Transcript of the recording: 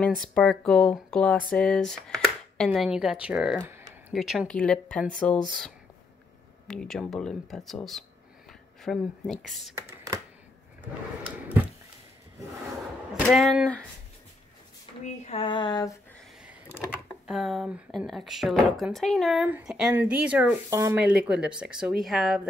Sparkle glosses, and then you got your chunky lip pencils, your jumbo lip pencils from NYX. Then we have an extra little container, and these are all my liquid lipsticks. So we have